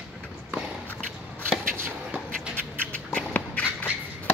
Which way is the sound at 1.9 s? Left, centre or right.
Centre.